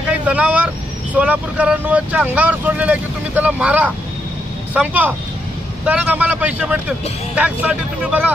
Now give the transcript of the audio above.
काही जनावर सोलापूरकरांच्या अंगावर सोडलेलं आहे की तुम्ही त्याला मारा, संपवा, तरच आम्हाला पैसे भेटतील. टॅक्ससाठी तुम्ही बघा.